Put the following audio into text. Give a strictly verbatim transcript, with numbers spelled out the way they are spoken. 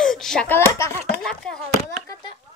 Shakalaka, hakalaka, hakalaka.